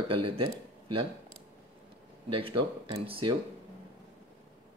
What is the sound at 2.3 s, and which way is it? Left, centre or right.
Speech, right.